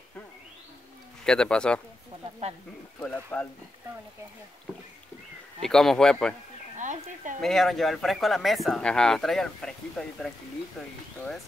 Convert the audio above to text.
¿Qué te pasó? Por la palma. Por la palma. ¿Y cómo fue, pues? Me dijeron llevar el fresco a la mesa. Ajá. Yo traía el fresquito ahí tranquilito y todo eso.